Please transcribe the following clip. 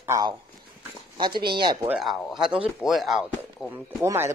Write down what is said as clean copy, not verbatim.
凹，它这边应该也不会凹，它都是不会凹的。我买的。